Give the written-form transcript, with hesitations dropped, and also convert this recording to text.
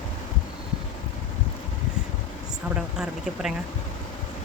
சாப்பிட ஆரம்பிக்க போகிறேங்க.